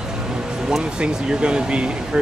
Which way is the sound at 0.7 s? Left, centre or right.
Centre.